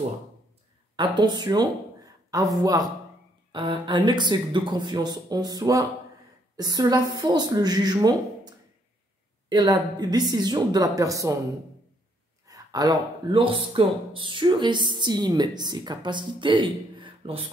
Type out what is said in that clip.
Attention, avoir un excès de confiance en soi, cela fausse le jugement et la décision de la personne. Alors, lorsqu'on surestime ses capacités, lorsqu'on